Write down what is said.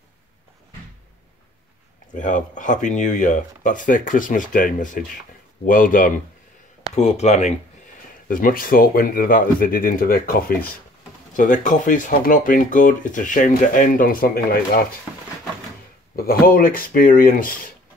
We have Happy New Year. That's their Christmas Day message. Well done. Poor planning. As much thought went into that as they did into their coffees. So their coffees have not been good. It's a shame to end on something like that. But the whole experience